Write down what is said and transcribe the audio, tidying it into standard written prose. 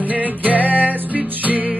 Can gas be cheap?